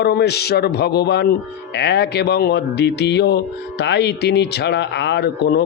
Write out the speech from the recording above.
পরমেশ্বর ভগবান এক এবং অদ্বিতীয়, তাই তিনি ছাড়া আর কোনো